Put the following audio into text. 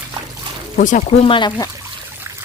ผู้ชาวคุ้มมาแล้วค่ะ